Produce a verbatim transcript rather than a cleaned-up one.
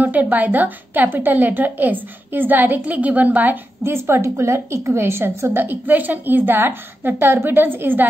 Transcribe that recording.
Denoted by the capital letter S, is directly given by this particular equation. So the equation is that the turbidence is